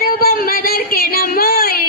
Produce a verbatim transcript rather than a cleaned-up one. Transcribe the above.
బొమ్మ దొరికేనమ్మోయ్.